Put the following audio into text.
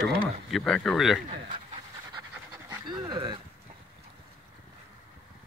Come on, get back over there. Yeah. Good.